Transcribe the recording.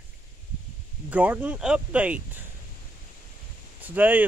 Garden update. Today